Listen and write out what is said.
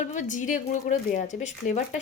অল্প জিরে গুঁড়ো করে দেওয়া আছে, বেশ ফ্লেভারটা।